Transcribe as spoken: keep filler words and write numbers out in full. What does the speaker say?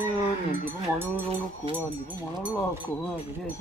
Niệm thì bố mò rong rong nó của, thì bố mò nó lo của, thì.